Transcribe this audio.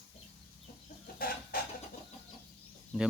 เดี๋ยว